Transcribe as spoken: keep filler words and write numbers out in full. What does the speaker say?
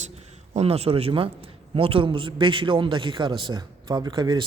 Ondan sonracıma motorumuzu beş ile on dakika arası fabrika verisi.